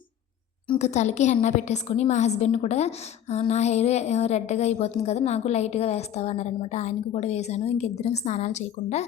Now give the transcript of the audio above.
ఇంకా తలకి హెన్నా పెట్టేసుకుని మా హస్బెండ్ కూడా నా హెయిర్ రెడ్గా అయిపోతుంది కదా, నాకు లైట్గా వేస్తావా అన్నారనమాట. ఆయనకు కూడా వేసాను. ఇంక ఇద్దరం స్నానాలు చేయకుండా.